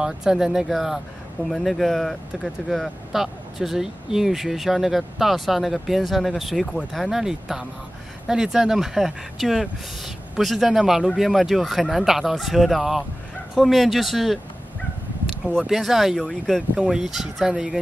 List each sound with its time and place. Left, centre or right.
0.0 s speech: centre